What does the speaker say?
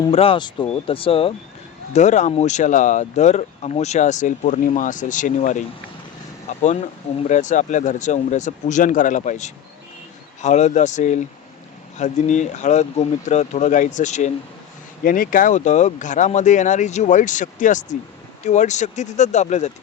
उंबरा असतो त्याचं दर अमावस्याला, दर अमावस्या असेल, पौर्णिमा असेल, शनिवारी आपण उंबऱ्याचं, आपल्या घरच्या उंबऱ्याचं पूजन करायला पाहिजे. हळद असेल, हळदीनी हळद, गोमूत्र, थोडं गाईचं शेण, याने काय होतं, घरामध्ये येणारी जी वाईट शक्ती असती ती वाईट शक्ती तिथंच दाबल्या जाते.